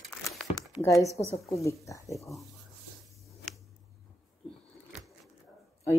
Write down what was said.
Guys को सब कुछ दिखता है, देखो। और।